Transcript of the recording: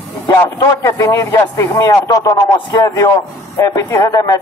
Γι' αυτό και την ίδια στιγμή αυτό το νομοσχέδιο επιτίθεται με